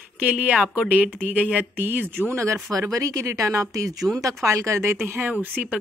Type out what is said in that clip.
के लिए आपको डेट दी गई है 30 जून। अगर फरवरी की रिटर्न आप 30 जून तक फाइल कर देते हैं, उसी।